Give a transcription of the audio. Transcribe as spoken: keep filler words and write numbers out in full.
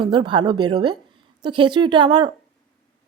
সুন্দর ভালো বেরোবে। তো খিচুড়িটা আমার।